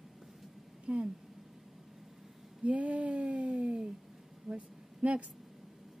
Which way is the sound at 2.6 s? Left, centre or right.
Right.